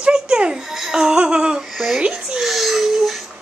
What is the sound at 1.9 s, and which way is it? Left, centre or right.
Speech, centre.